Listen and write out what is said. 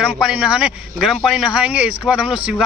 गर्म पानी नहाने, गर्म पानी नहाएंगे। इसके बाद हम लोग शिवघाट।